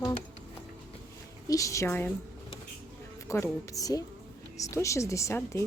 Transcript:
І з чаєм в коробці 169.